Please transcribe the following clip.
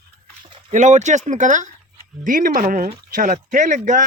ఇలా వచ్చేస్తుంది కదా. దీన్ని మనము చాలా తేలిగ్గా